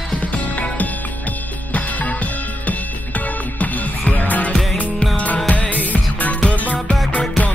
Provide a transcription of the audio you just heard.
Friday night, put my backpack on.